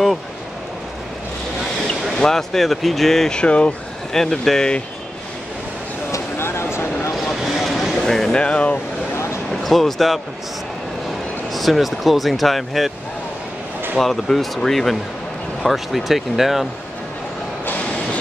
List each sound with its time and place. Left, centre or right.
2.0 s speech: centre
3.3 s speech: centre
4.1 s speech: centre
6.1 s a sound: left
7.4 s a sound: centre
8.4 s speech: left
9.1 s a sound: left
9.5 s speech: centre
11.5 s speech: centre
13.9 s speech: centre